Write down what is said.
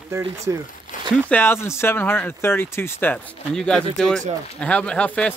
32. 2,732 steps. And you guys are doing it. So. And how fast?